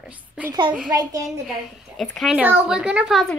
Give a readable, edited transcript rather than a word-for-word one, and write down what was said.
Because right there in the dark. It's kind of. So we're gonna pause the